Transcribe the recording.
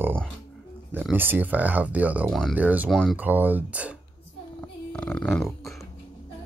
Let me see if I have the other one. There is one called, let me look.